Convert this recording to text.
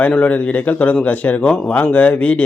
பயனுள்ள வீடியோக்கள் தொடர்ந்து கஷ்டம் இருக்கும். வாங்க வீடியோ.